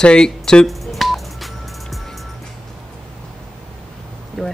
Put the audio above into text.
Take two.